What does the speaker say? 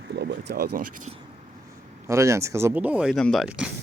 Подобається, але знову ж таки тут радянська забудова, йдемо далі.